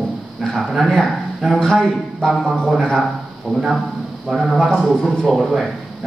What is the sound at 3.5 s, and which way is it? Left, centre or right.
Speech, centre.